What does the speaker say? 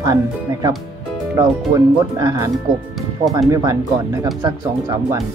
พันธุ์นะครับ เราควรงดอาหารกบพ่อพันธุ์แม่พันธุ์ก่อนนะครับสัก 2-3 วัน